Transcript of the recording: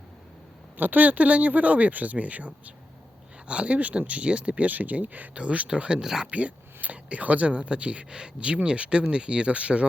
No to ja tyle nie wyrobię przez miesiąc. Ale już ten 31 dzień to już trochę drapię i chodzę na takich dziwnie sztywnych i rozszerzonych.